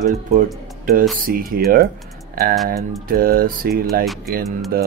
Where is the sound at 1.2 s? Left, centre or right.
Right.